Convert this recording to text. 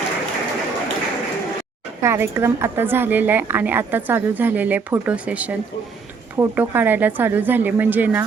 कार्यक्रम आता झालेला आहे आणि आता चालू झालेलं आहे photo session. Photo काढायला चालू झाले म्हणजे ना.